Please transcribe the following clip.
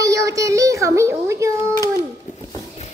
โยเจลลี่ของพี่อูจูน